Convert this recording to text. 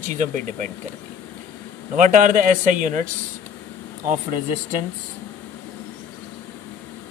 चीज़ों पे डिपेंड करती है। What are the SI units of resistance?